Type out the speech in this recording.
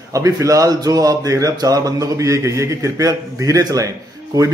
अभी फिलहाल जो आप देख रहे हैं, आप चार बंदों को भी ये कहिए कि कृपया धीरे चलाएं, कोई भी।